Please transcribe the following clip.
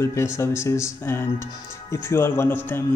Play services, and if you are one of them,